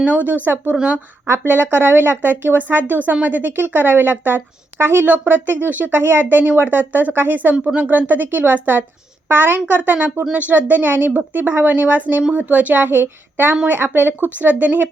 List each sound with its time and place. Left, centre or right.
0.0 s a woman's voice: right
0.7 s a woman's voice: right
1.3 s a woman's voice: right